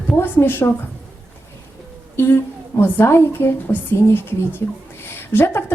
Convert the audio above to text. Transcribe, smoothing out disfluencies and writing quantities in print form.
Посмішок і мозаїки осінніх квітів. Вже так.